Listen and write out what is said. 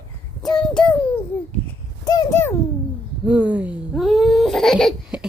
เฮ้ย